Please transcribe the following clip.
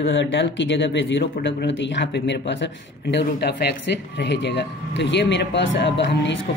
Del की जगह पे 0 पुटअप करूँगा तो यहाँ पे मेरे पास under root of x रह जाएगा। तो ये मेरे पास अब हमने इसको।